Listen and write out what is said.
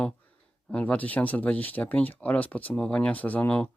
2025 oraz podsumowania sezonu.